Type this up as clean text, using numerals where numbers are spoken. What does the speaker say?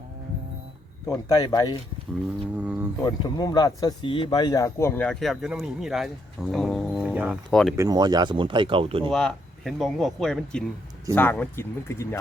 ต้นใต้ใบ อืม ต้นสมนุ่มราชสีใบหญ้ากว้างหญ้าแคบอยู่น้ำนี่มีหลาย อ๋อพ่อนี่เป็นหมอยาสมุนไพรเก่าตัวนี้ เพราะว่าเห็นบ่งัวควายมันกิน กิน สร้างมันกินมันก็กินหญ้า